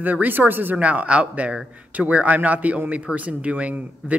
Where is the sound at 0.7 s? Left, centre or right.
Right.